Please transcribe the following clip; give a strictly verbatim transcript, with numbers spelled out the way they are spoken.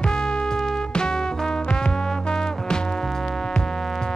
(no speech)